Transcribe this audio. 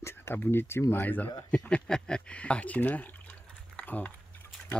Tá bonito demais, ó. Arte, né? Ó. Na